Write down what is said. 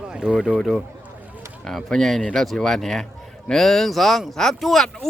ดูดูดู พ่อใหญ่นี่เราสิหว่านแหหนึ่งสองสามจวด